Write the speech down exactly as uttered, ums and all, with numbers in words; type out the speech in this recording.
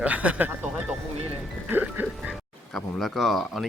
ถ้าตกให้ตกพรุ่งนี้เลย ครับผมแล้วก็เอานี้